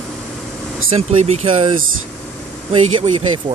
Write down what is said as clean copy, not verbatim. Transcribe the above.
Simply because, well, you get what you pay for.